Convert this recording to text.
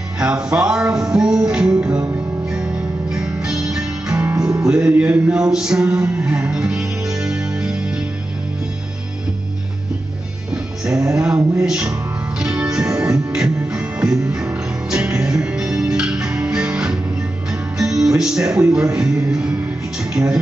How far a fool can go, but will you know somehow that I wish that we could be together? Wish that we were here together.